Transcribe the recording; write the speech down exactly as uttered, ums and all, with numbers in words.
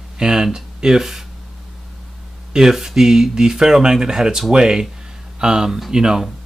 And if if the, the ferromagnet had its way, um, you know,